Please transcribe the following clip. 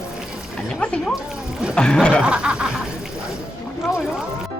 안녕하세요. 반가워요.